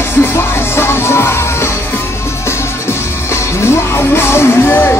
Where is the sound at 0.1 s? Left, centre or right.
Left.